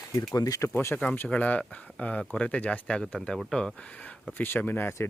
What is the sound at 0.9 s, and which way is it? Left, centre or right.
Speech, left.